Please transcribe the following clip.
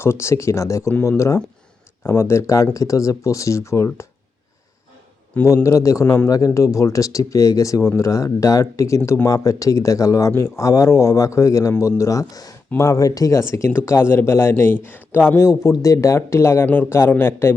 হচ্ছে কি না। দেখুন বন্ধুরা, আমাদের কাঙ্ক্ষিত যে 25 ভোল্ট। বন্ধুরা দেখুন, আমরা কিন্তু ভোল্টেজটি পেয়ে গেছি বন্ধুরা। ডায়োডটি কিন্তু মাপে ঠিক দেখালো, আমি আবারও অবাক হয়ে গেলাম বন্ধুরা, মাপে ঠিক আছে কিন্তু কাজের বেলায় নেই। তো আমি উপর দিয়ে ডায়োডটি লাগানোর কারণ একটাই।